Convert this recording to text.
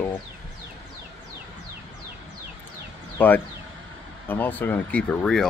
But I'm also going to keep it real.